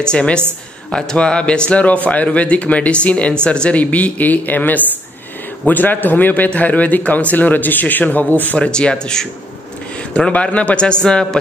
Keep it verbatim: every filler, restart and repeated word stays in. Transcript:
H M S અથવા Bachelor of Ayurvedic Medicine and Surgery B A M S. Gujarat Homeopath Ayurvedic કાઉન્સિલનું registration હોવું ફરજિયાત છે. ધોરણ બારના પચાસના.